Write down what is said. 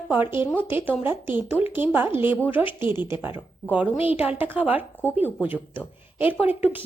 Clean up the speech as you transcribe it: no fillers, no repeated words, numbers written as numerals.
পর এর মধ্যে তোমরা তেঁতুল কিংবা লেবুর রস দিয়ে দিতে পারো। গরমে এই ডালটা খাওয়ার খুবই উপযুক্ত। এরপর একটু ঘি।